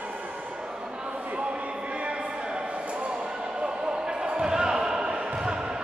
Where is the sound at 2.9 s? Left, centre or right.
Right.